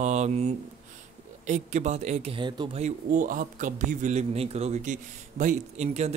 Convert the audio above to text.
एक के बाद एक है, तो भाई वो आप कभी बिलीव नहीं करोगे कि भाई इनके अंदर।